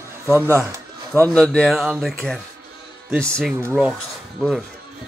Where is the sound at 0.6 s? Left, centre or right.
Centre.